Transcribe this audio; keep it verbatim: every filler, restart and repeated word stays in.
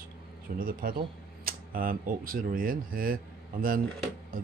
to another pedal, um, auxiliary in here, and then